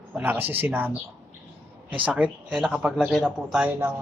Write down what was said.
Wala kasi si Nano. May sakit. Eh, nakapaglagay na po tayo ng